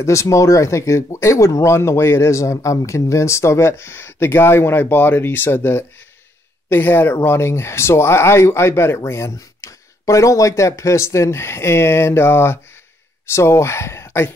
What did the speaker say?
This motor, I think it would run the way it is. I'm convinced of it. The guy, when I bought it, he said that they had it running. So I bet it ran. But I don't like that piston. And so I